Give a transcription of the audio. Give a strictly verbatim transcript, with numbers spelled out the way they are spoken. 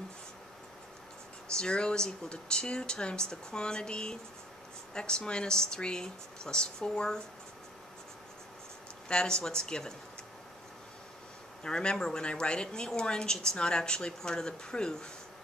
zero is equal to two times the quantity x minus three plus four. That is what's given. Now remember, when I write it in the orange, it's not actually part of the proof.